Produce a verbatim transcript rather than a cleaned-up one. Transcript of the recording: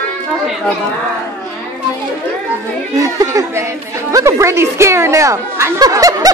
Look at Brittany scared now. I know.